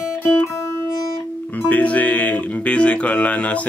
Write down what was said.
M peze kòd la nan.